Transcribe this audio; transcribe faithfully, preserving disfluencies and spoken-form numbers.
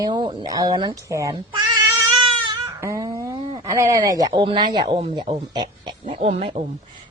ว เออ นั่นแขน อ่าอะไรอะไรอย่าอมนะ อย่าอม อย่าอม แอะแอะไม่อม ไม่อม